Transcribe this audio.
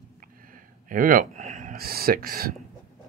Here we go. 6.